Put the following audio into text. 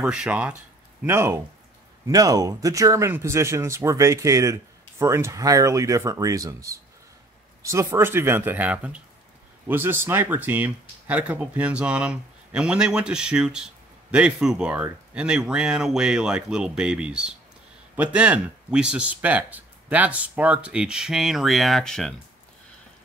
Shot? No. No, the German positions were vacated for entirely different reasons. So the first event that happened was this sniper team had a couple pins on them, and when they went to shoot, they foobarred, and they ran away like little babies. But then, we suspect, that sparked a chain reaction.